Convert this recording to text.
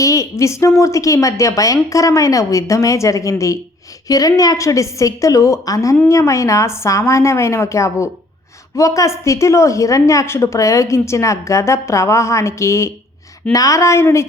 విష్ణుమూర్తికి మధ్య భయంకరమైన యుద్ధమే జరిగింది. హిరణ్యాక్షుడి శక్తులు అనన్యమైన సామాన్యమైనవి కావు. ఒక స్థితిలో హిరణ్యాక్షుడు ప్రయోగించిన గద ప్రవాహానికి నారాయణుడి